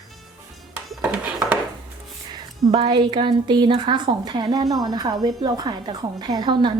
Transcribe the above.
ใบการันตีนะคะของแท้แน่นอนนะคะ เว็บเราขายแต่ของแท้เท่านั้น